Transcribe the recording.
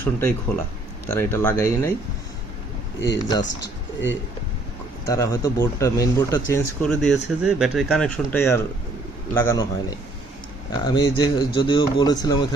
কানেকশনটাই খোলা, তারা এটা লাগাই নাই। এই জাস্ট তারা হয়তো বোর্ডটা, মেইন বোর্ডটা চেঞ্জ করে দিয়েছে, যে ব্যাটারি কানেকশনটাই আর লাগানো হয়নি। আমি যে যদিও বলেছিলাম।